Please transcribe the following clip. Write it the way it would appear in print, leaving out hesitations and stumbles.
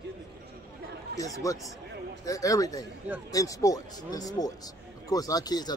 Is what's everything in sports. In sports. Of course, our kids have.